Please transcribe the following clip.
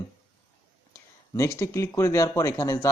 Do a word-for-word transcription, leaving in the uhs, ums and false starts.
নেক্সটে ক্লিক করে দেওয়ার পর এখানে।